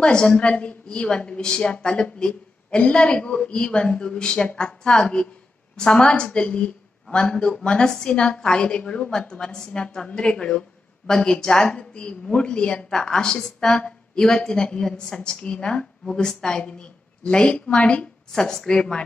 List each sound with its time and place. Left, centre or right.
0.0 s a woman's voice: centre